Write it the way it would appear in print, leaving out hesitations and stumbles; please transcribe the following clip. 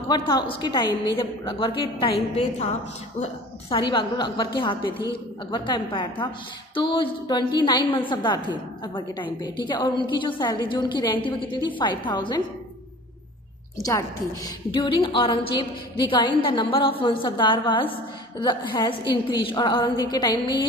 अकबर था उसके टाइम में, जब अकबर के टाइम पे था, सारी बागडोर अकबर के हाथ में थी, अकबर का एम्पायर था, तो 29 मनसबदार थे अकबर के टाइम पे, ठीक है। और उनकी जो सैलरी, जो उनकी रैंक थी वो कितनी थी, 5000 जाट थी। During Aurangzeb reign the number of mansabdar was has increase. और औरंगजेब के टाइम में ये